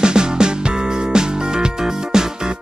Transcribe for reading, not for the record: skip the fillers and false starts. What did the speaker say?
(no speech)